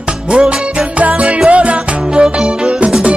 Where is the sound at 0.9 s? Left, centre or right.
Right.